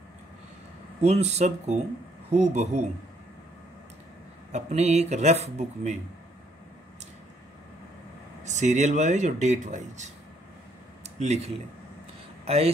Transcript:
उन सबको हूबहू अपने एक रफ बुक में सीरियल वाइज और डेट वाइज लिख लें।